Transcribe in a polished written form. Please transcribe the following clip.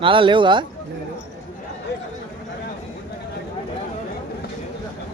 నాలా లేవుగా.